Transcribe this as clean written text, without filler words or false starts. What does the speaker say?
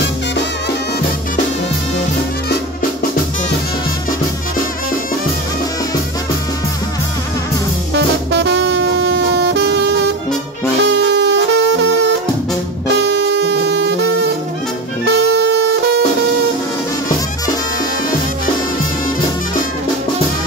(no speech)